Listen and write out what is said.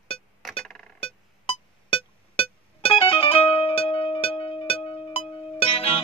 (no speech)